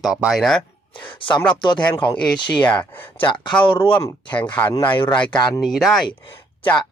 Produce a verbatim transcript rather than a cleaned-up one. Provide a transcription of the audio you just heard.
ต่อไปนะ สำหรับตัวแทนของเอเชียจะเข้าร่วมแข่งขันในรายการนี้ได้ จะ